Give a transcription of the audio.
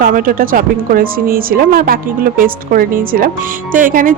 টমেটোটা চপিং করেছি নিয়েছিলাম, আর বাকিগুলো পেস্ট করে নিয়েছিলাম। তো এখানে